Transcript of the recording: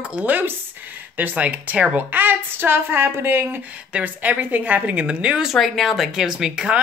Loose. There's like terrible ad stuff happening. There's everything happening in the news right now that gives me